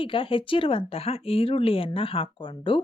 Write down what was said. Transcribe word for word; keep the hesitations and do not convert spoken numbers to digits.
ಈಗ ಹೆಚ್ಚಿರುವಂತಹ ಈರುಳ್ಳಿಯನ್ನು ಹಾಕ್ಕೊಂಡು.